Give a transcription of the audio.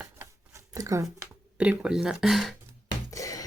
Така прикольна.